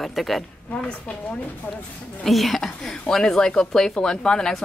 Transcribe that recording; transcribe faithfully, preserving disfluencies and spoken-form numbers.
They're good. One is for morning, one is for night. Yeah. One is like a playful and fun. The next one.